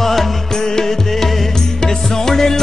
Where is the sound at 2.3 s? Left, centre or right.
Centre.